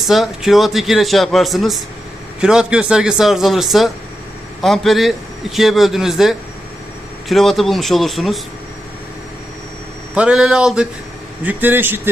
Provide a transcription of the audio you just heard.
Kilovatı 2 ile çarparsınız. Kilovat göstergesi arızalanırsa amperi 2'ye böldüğünüzde kilovatı bulmuş olursunuz. Paralele aldık. Yükleri eşitledik.